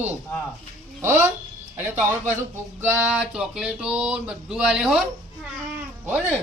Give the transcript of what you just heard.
હા. હો, અને તો અમારી પાસે ફુગ્ગા, ચોકલેટો ને બધું આલે હો. હો ને.